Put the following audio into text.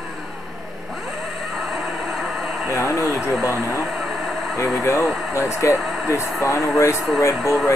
Yeah, I know the drill by now. Here we go. Let's get this final race for Red Bull.